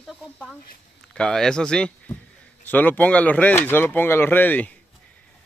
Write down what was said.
Con pan. Eso sí, solo póngalo ready, solo póngalo ready.